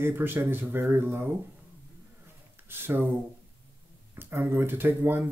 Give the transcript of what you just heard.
8% is very low. So I'm going to take one